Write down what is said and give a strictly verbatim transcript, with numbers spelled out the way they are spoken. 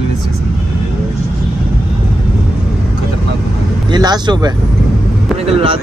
Station खतरनाक बना। ये लास्ट स्टॉप है। कल रात।